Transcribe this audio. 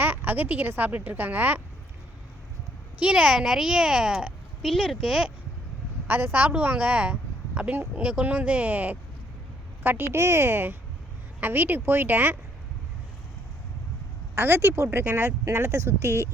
அகத்திக்கீரை சாப்பிட்டுட்டு இருக்காங்க. கீழே நிறைய புல்லு இருக்குது, அதை சாப்பிடுவாங்க அப்படின்னு இங்கே கொண்டு வந்து கட்டிட்டு நான் வீட்டுக்கு போயிட்டேன். அகத்தி போட்டிருக்கேன் நிலத்தை சுற்றி.